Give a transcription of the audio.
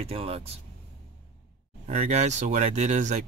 Everything looks. Alright guys, so what I did is I